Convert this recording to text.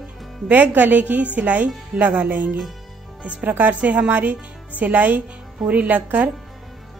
Back गले की सिलाई लगा लेंगे। इस प्रकार से हमारी सिलाई पूरी लगकर।